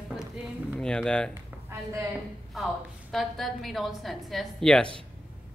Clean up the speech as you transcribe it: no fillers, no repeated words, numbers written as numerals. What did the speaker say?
Put in. Yeah, that. And then out. That made all sense, yes? Yes.